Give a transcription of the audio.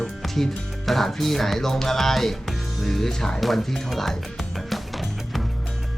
ที่สถานที่ไหนโรงอะไร หรือฉายวันที่เท่าไหร่นะครับ